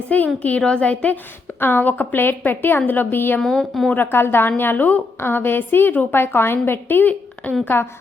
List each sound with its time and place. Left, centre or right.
0.1 s a woman's voice: left
1.5 s a woman's voice: left
3.4 s a woman's voice: centre
3.9 s a woman's voice: left